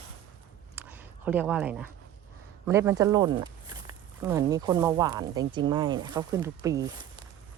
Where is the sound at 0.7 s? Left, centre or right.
Centre.